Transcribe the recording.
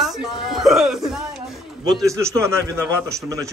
Вот если что, она виновата, что мы начали.